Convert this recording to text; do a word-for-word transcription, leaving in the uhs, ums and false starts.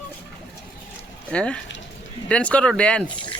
হ্যাঁ, ড্যান্স করো, ড্যান্স।